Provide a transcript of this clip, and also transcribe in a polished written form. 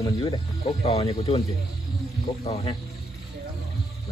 Mình dưới đây, cốt to nha cô chú anh chị, cốt to ha.